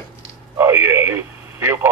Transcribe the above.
Oh, yeah. He a